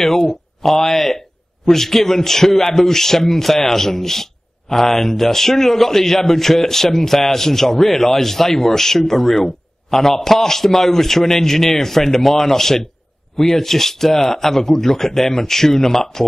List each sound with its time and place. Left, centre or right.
0.0 s speech: centre